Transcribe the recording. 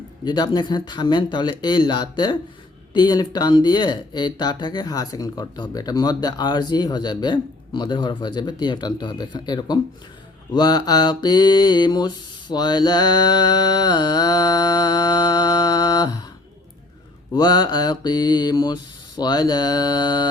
যদি আপনি এখানে থামেন তাহলে এই লাতে তিন আলিফ টান দিয়ে এই তাটাকে হা সেকেন্ড করতে হবে, এটা মধ্যে আরজি হয়ে যাবে, মধ্যের হরফ হয়ে যাবে, তিন আলিফ টানতে হবে এরকম। ওয়া আকিমুস সালাহ, ওয়া আকিমুস সালাহ।